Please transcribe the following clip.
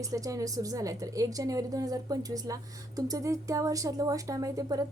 Channel सुरू झाला आहे, तर 1 जानेवारी 2025ला तुमचं जे त्या वर्षातलं वॉच टाईम आहे ते परत.